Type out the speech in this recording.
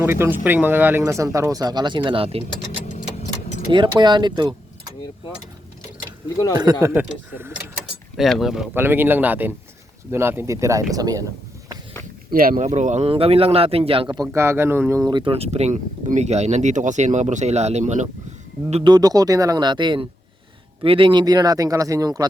Return spring manggagaling na Santa Rosa, kalasin na natin. Hirap po yan ito. Ang hirap nga. Hindi ko na ginamit sa service. Ayan mga bro, palamigin lang natin. Doon natin titirahin ito sa may ano. Yan mga bro, ang gawin lang natin dyan kapag ka ganun yung return spring bumigay, nandito kasi yan mga bro sa ilalim, ano. Dudukutin na lang natin. Pwedeng hindi na natin kalasin yung clutch.